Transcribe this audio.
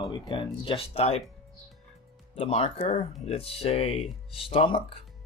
We can just type the marker, let's say stomach.